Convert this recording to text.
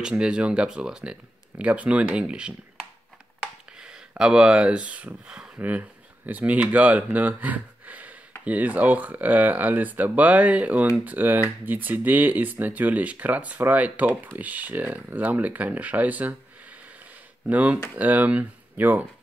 Version gab es sowas nicht. Gab es nur in Englischen. Aber es ist mir egal, ne? Hier ist auch alles dabei und die CD ist natürlich kratzfrei, top. Ich sammle keine Scheiße. Ne? Jo.